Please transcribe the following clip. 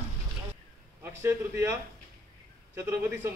Akshaya Tritiya Chhatrapati.